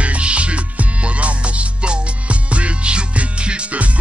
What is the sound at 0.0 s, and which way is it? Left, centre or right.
Music, right.